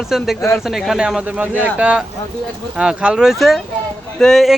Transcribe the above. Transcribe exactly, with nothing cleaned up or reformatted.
পারছেন, দেখতে পাচ্ছেন এখানে আমাদের মাঝে একটা আহ, খাল রয়েছে। তো।